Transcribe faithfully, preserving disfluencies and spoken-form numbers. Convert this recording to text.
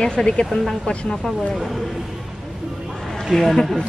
Ya, sedikit tentang Coach Nova boleh nggak? Gimana?